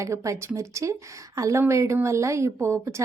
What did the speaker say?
అలాగే పచ్చిమిర్చి, అల్లం వేయడం వల్ల ఈ పోపు.